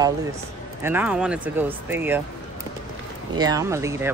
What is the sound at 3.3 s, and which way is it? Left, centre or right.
Speech, centre.